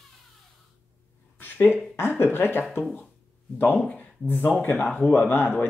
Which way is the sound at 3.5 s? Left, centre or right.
Left.